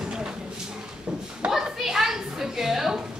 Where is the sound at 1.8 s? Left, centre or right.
Centre.